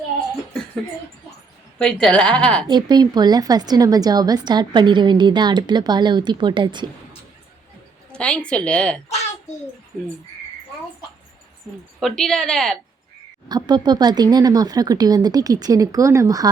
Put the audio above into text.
போயிட்டாளா? எப்பயும் போல் ஃபஸ்ட்டு நம்ம ஜாபை ஸ்டார்ட் பண்ணிட வேண்டியதுதான். அடுப்பில் பாலை ஊற்றி போட்டாச்சு. Thanks சொல்லு. ம், கொட்டிடாத. அப்பப்போ பார்த்தீங்கன்னா நம்ம அஃப்ரா குட்டி வந்துட்டு கிச்சனுக்கும் நம்ம.